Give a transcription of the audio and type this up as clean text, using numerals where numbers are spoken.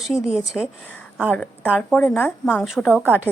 বসিয়ে দিয়েছে। আর তারপরে না মাংসটাও কাঠে।